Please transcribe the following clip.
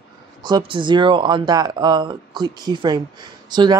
Clip to 0 on that click keyframe. So now.